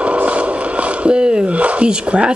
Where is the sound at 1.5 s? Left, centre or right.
Right.